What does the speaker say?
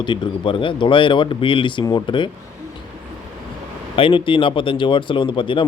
ஊற்றிட்டு இருக்கு பாருங்கள். 900 what BLDC motor, 545 வாட்ஸில் வந்து பார்த்தீங்கன்னா.